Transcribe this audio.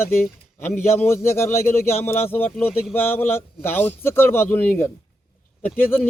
ते आम्ही ज्या मोजण्या करायला गेलो की आम्हाला असं वाटलं होतं की बा आम्हाला गावचं कड बाजूने निघल, तर ते जर.